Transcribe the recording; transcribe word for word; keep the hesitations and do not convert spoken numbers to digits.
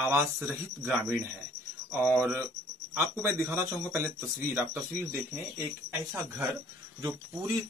आवास रहित ग्रामीण है। और आपको मैं दिखाना चाहूंगा पहले तस्वीर, आप तस्वीर देखें, एक ऐसा घर जो पूरी।